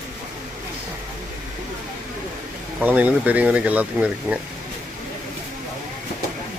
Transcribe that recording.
குழந்தைங்கலேருந்து பெரியவங்க வரைக்கும் எல்லாத்துக்குமே இருக்குங்க.